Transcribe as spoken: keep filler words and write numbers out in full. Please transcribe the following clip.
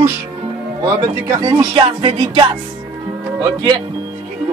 On va mettre des cartouches. Dédicace, dédicace. Ok.